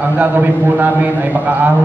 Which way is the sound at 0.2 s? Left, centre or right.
Right.